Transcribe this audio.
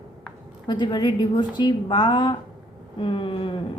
হতে পারে ডিভোর্সি বা।